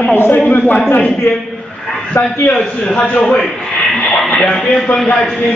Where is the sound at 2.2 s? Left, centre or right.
Left.